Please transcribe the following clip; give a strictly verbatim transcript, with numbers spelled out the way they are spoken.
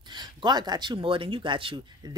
God got you more than you got you.